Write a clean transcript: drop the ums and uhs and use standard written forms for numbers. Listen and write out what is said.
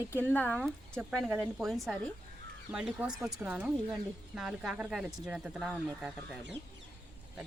కింద చెప్పాను కదండి పోయినసారి, మళ్ళీ కోసుకొచ్చుకున్నాను. ఇవ్వండి 4 కాకరకాయలు వచ్చింది చూడండి, అంతలా ఉన్నాయి కాకరకాయలు.